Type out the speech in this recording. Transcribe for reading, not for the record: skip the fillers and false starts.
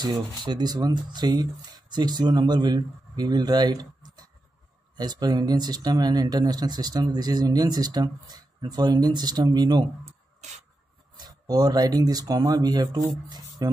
So this 1360 number we will write as per Indian system and international system. This is Indian system, and for Indian system we know for writing this comma we have to remember.